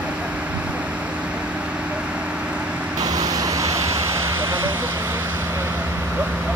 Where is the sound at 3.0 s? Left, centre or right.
Right.